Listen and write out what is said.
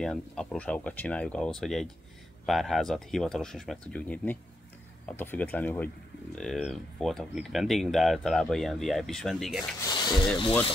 Ilyen apróságokat csináljuk ahhoz, hogy egy pár házat hivatalosan is meg tudjuk nyitni. Attól függetlenül, hogy voltak még vendégünk, de általában ilyen VIP-s vendégek voltak.